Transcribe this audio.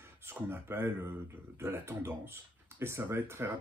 Ce qu'on appelle de la tendance. Et ça va être très rapide.